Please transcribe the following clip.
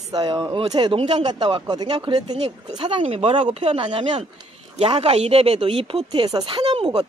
제가 농장 갔다 왔거든요. 그랬더니 그 사장님이 뭐라고 표현하냐면 야가 이래봬도 이 포트에서 4년 묵었.